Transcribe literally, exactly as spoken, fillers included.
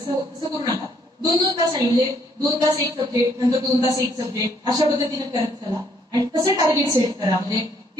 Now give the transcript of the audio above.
तसं तसं करू नका. दोन दोन तास, म्हणजे दोन तास एक सब्जेक्ट, नंतर दोन तास एक सब्जेक्ट, अशा पद्धतीने करत चला आणि तसं टार्गेट सेट करा. म्हणजे.